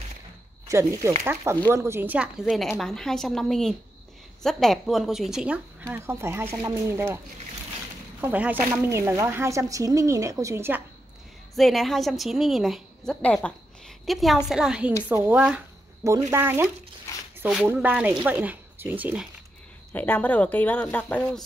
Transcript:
Chuẩn như kiểu tác phẩm luôn cô chú anh chị ạ. Cái dây này em bán 250.000. Rất đẹp luôn cô chú anh chị nhá. Không phải 250.000 đâu ạ. Không phải 250.000 mà nó là 290.000 đấy cô chú anh chị ạ. Dây này 290.000 này, rất đẹp ạ. Tiếp theo sẽ là hình số 43 nhé. Số 43 này cũng vậy này, chú anh chị này. Đấy, đang bắt đầu là cây bắt đầu.